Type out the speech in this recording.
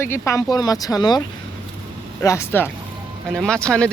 কি পাম্পর মাঝখানোর রাস্তা, মানে মাঝখানে।